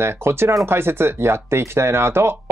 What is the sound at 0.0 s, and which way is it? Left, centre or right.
Speech, right.